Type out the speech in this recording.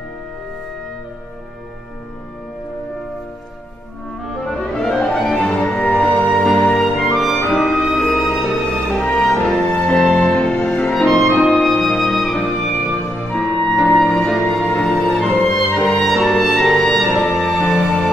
(no speech)